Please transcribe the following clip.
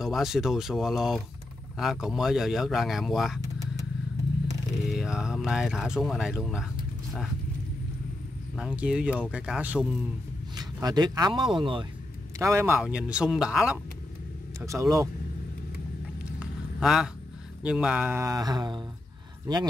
Topaz Swallow cũng mới giờ vớt ra ngày hôm qua, thì hôm nay thả xuống ngoài này luôn nè. Nắng chiếu vô cái cá sung, thời tiết ấm á mọi người, cá bé màu nhìn sung đã lắm thật sự luôn ha. Nhưng mà nhắc.